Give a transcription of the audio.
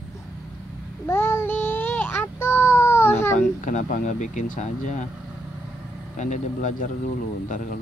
Beli atuh. Kenapa nggak bikin saja? Kan dia belajar dulu, ntar kalau.